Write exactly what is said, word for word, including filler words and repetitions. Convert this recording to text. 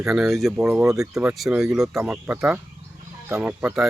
এখানে ওই যে বড় বড় দেখতে পাচ্ছেন ওইগুলো তামাক পাতা। তামাক পাতা।